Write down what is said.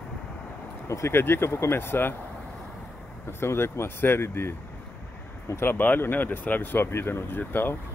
Então fica a dica, eu vou começar. Nós estamos aí com uma série de um trabalho, né? Destrave Sua Vida no Digital.